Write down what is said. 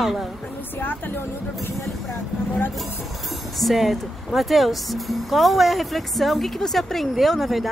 Anunciata Leonilda Virginelli Prata, namorada do Certo. Matheus, qual é a reflexão? O que você aprendeu, na verdade?